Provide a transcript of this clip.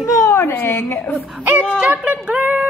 Morning. It's Jaclyn Claire.